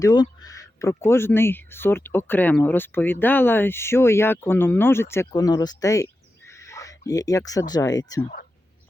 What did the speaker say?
Про кожний сорт окремо. Розповідала, що, як воно множиться, як воно росте, як саджається.